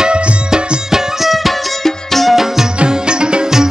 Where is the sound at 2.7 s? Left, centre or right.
Right.